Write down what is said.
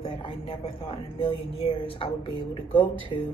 That I never thought in a million years I would be able to go to.